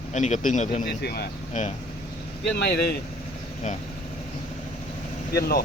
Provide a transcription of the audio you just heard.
อันนี้ก็ตึงแล้วเทื่อนึง ซื้อมา เออ เปลี่ยนใหม่เลย เออ เปลี่ยนรอบ